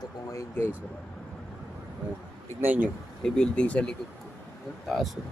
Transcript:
Ito ko ngayon guys. Oh. Oh, tignan nyo, may building sa likod ko. Ang taas oh.